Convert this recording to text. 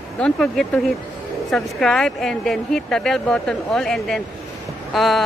Don't forget to hit subscribe and then hit the bell button all, and then